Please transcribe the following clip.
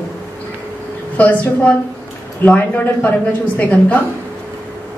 First of all, law and order పరంగా చూస్తే కనుక.